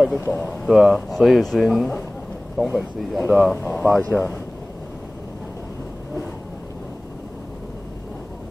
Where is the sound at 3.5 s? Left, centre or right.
Centre.